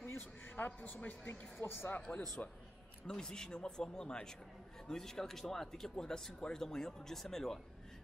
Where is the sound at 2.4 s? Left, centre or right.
Left.